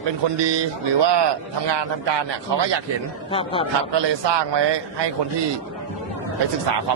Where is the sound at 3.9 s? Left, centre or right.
Right.